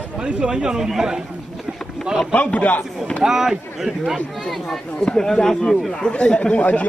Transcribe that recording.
Babban guda. Ai.